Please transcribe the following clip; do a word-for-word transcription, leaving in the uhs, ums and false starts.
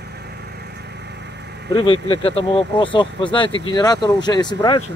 Привыкли к этому вопросу. Вы знаете, генераторы уже, если бы раньше